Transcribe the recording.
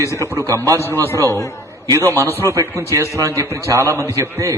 చేసేటప్పుడు కంబాల శ్రీనివాసరావు ఏదో మనసులో పెట్టుకుని చేస్తున్నానని చెప్పి చాలా మంది చెప్తే.